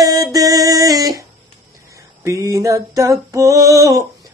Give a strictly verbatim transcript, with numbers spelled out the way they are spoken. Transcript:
Pinagtagpo.